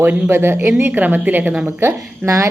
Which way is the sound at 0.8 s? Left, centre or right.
Right.